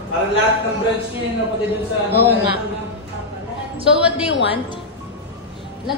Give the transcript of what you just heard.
Parang lahat ng branch niya, no, pati dun sa Oo nga. So, what do you want?